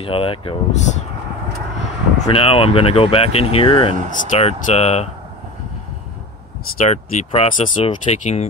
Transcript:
See how that goes. For now, I'm going to go back in here and start the process of taking